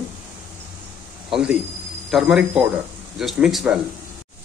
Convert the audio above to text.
Haldi, turmeric powder. Just mix well.